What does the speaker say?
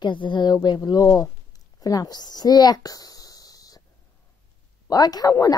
Guess there's a little bit of lore. FNAF 6. But I can't want.